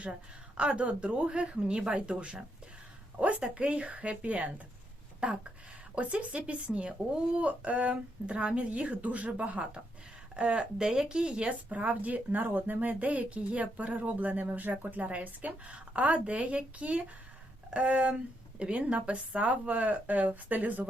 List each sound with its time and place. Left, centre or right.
0.0 s speech: right
11.7 s speech: right